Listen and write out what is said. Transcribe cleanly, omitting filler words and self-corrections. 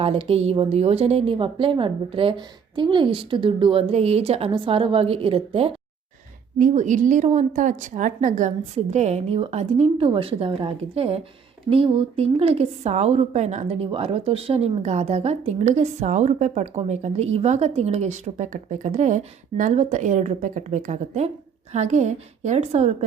ಕಾಲಕ್ಕೆ ಈ ಒಂದು ಯೋಜನೆ ನೀವು ಅಪ್ಲೈ ಮಾಡಿಬಿಟ್ರೆ ತಿಂಗಳಿಗೆ ಇಷ್ಟು ದುಡ್ಡು ಅಂದರೆ ಏಜ್ ಅನುಸಾರವಾಗಿ ಇರುತ್ತೆ. ನೀವು ಇಲ್ಲಿರುವಂಥ ಚಾರ್ಟ್ನ ಗಮನಿಸಿದರೆ, ನೀವು 18 ವರ್ಷದವರಾಗಿದ್ದರೆ ನೀವು ತಿಂಗಳಿಗೆ 1000 ರೂಪಾಯಿನ, ಅಂದರೆ ನೀವು 60 ವರ್ಷ ನಿಮ್ಗಾದಾಗ ತಿಂಗಳಿಗೆ 1000 ರೂಪಾಯಿ ಪಡ್ಕೊಬೇಕಂದ್ರೆ ಇವಾಗ ತಿಂಗಳಿಗೆ ಎಷ್ಟು ರೂಪಾಯಿ ಕಟ್ಟಬೇಕಂದ್ರೆ 42 ರೂಪಾಯಿ ಕಟ್ಟಬೇಕಾಗುತ್ತೆ. ಹಾಗೆ 2000 ರೂಪಾಯಿ.